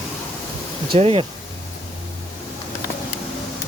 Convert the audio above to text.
İçeri gir.